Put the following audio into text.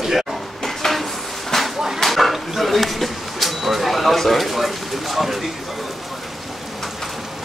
That's all right.